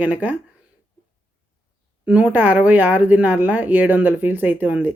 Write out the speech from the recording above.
కనుక 166 దినార్ల 700 ఫీల్స్ అయితే ఉంది.